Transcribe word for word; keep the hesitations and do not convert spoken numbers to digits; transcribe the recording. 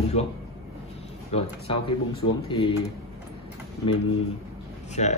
Xuống. Rồi sau khi bung xuống thì mình sẽ.